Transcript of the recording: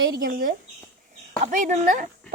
ഇരിക്കുന്നത്. അപ്പോൾ ഇതൊന്ന്.